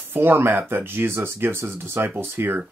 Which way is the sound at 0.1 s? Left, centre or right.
Right.